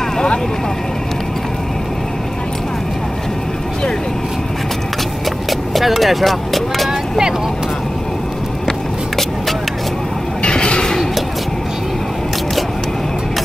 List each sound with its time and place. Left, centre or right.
5.5 s vehicle: centre
6.9 s vehicle: centre
8.6 s vehicle: centre
10.4 s a sound: left